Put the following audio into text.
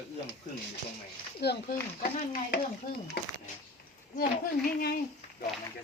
เอื้องพึ่งอยู่ตรงไหน เอื้องพึ่งก็นั่นไงเอื้องพึ่ง เอื้องพึ่งนี่ไง ดอกมันจะ